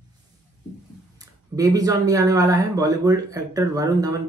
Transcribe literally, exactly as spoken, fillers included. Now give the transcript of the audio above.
Baby John भी आने वाला है। बॉलीवुड एक्टर वरुण धवन।